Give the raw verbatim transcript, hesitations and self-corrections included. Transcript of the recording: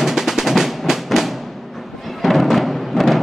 (no speech)